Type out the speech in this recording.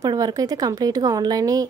ఇప్పటి వరకు అయితే కంప్లీట్గా ఆన్లైనే.